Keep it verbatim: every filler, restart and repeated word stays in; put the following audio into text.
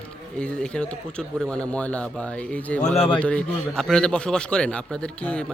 এই যে এখানে তো প্রচুর পরিমাণে ময়লা বা এই যে ময়লার ভিতরে ময়লা ভাই, কি করবেন? আপনারা যে বসবাস করেন, আপনাদের কি?